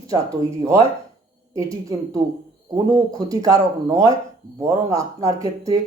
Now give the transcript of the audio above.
তৈরি হয়, এটি কিন্তু কোনো ক্ষতিকারক নয়, বরং আপনার ক্ষেত্রে।